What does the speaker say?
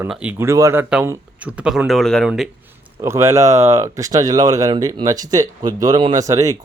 ఈ గుడివాడ టౌన్ చుట్టుపక్కల ఉండేవాళ్ళు కానివ్వండి, ఒకవేళ కృష్ణా జిల్లా వాళ్ళు కానివ్వండి, నచ్చితే కొద్ది దూరంగా ఉన్నా సరే.